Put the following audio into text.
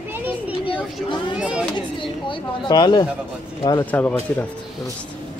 بله، طبقاتی رفت، درست.